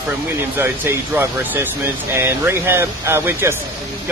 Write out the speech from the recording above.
From Williams OT Driver Assessments and Rehab. We're just